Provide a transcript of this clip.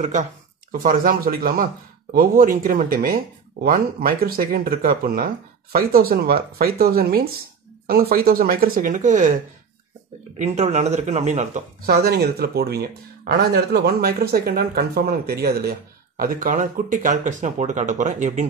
இருக்கா? இப்போ for example சொல்லிக்கலாமா, ஒவ்வொரு இன்க்ரிமெண்ட்டுமே 1 மைக்ரோ செகண்ட் இருக்கா அப்படின்னா 5000 மீன்ஸ் அங்கே 5000 மைக்ரோ செகண்டுக்கு இன்டர்வல் நடந்திருக்குன்னு அப்படின்னு அர்த்தம். ஸோ அதை நீங்கள் இந்த இடத்துல போடுவீங்க. ஆனால் இந்த இடத்துல 1 மைக்ரோ செகண்டான்னு கன்ஃபார்மாக எனக்கு தெரியாது இல்லையா? அதுக்கான குட்டி கால்குலேஷன் நான் போட்டு காட்ட போகிறேன் எப்படின்னு.